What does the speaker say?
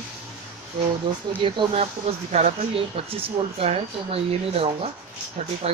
तो दोस्तों ये तो मैं आपको बस दिखा रहा था, ये 25 वोल्ट का है तो मैं ये नहीं लगाऊंगा, 35।